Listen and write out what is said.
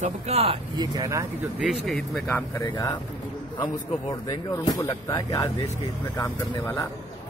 सबका ये कहना है कि जो देश के हित में काम करेगा हम उसको वोट देंगे और उनको लगता है कि आज देश के हित में काम करने वाला।